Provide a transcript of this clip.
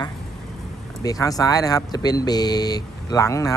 เบรกข้างซ้ายนะครับ จะเป็นเบรกหลังนะ